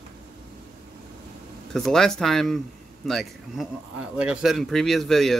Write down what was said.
Because the last time, like I've said in previous videos,